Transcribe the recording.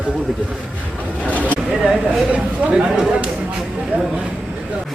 উপর দিকে।